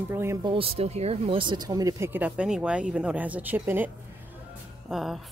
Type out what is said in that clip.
Brilliant bowl's still here. Melissa told me to pick it up anyway, even though it has a chip in it.